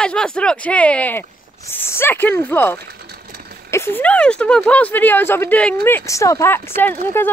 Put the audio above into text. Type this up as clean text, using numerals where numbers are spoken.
Guys, Master Dux here. Second vlog. If you've noticed in my past videos, I've been doing mixed up accents because